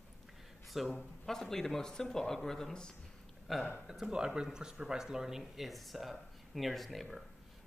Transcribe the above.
So possibly the most simple algorithm for supervised learning is nearest neighbor.